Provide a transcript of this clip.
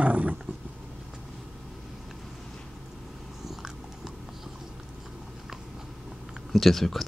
じゃあそういうこと。